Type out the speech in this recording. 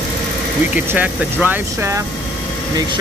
We could check the drive shaft, make sure.